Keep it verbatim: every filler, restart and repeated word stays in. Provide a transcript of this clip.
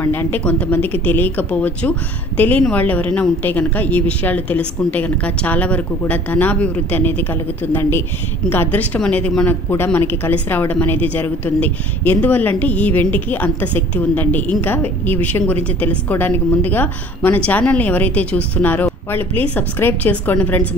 అంటే కొంతమందికి తెలియకపోవచ్చు, తెలియని వాళ్ళు ఎవరైనా ఉంటే కనుక ఈ విషయాలు తెలుసుకుంటే కనుక చాలా వరకు కూడా ధనాభివృద్ధి అనేది కలుగుతుందండి. ఇంకా అదృష్టం అనేది మనకు కూడా మనకి కలిసి రావడం అనేది జరుగుతుంది. ఎందువల్లంటే ఈ వెండికి అంత శక్తి ఉందండి. ఇంకా ఈ విషయం గురించి తెలుసుకోవడానికి ముందుగా మన ఛానల్ని ఎవరైతే చూస్తున్నారో వాళ్ళు ప్లీజ్ సబ్స్క్రైబ్ చేసుకోండి ఫ్రెండ్స్.